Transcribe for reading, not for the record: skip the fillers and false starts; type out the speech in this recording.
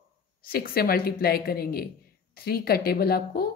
6 से मल्टीप्लाई करेंगे। 3 का टेबल आपको।